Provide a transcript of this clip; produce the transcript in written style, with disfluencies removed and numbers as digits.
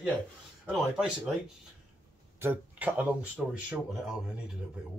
Yeah. Anyway, basically, to cut a long story short on it, oh, I need a little bit of water.